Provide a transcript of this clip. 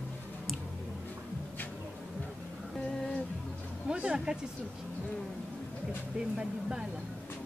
Moto na kati suki. Ebemba libala.